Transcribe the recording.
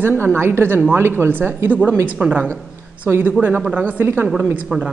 And hydrogen மாலிகுல்ஸை இது கூட mix பண்ணுறாங்க. ஸோ இது கூட என்ன பண்ணுறாங்க, சிலிக்கான் கூட மிக்ஸ் பண்ணுறாங்க.